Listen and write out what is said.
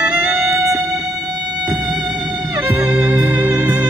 (no speech)